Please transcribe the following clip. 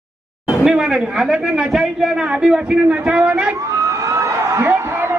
નહીં વાંધો નહીં. આલેને નચાવી જ લેવાના, આદિવાસીને નચાવવાના જ. જે થવાનું.